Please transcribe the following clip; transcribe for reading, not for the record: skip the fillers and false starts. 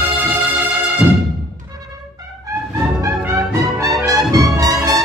(no speech)